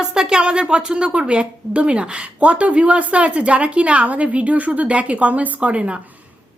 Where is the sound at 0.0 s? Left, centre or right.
Centre.